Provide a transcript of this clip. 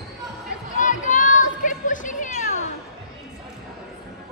Let's go, girls! Keep pushing here!